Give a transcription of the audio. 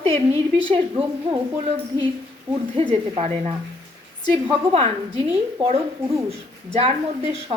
নির্বিশেষ ব্রহ্ম উপলব্ধির ঊর্ধ্বে যেতে পারে না। শ্রী ভগবান যিনি পরম পুরুষ, যার মধ্যে।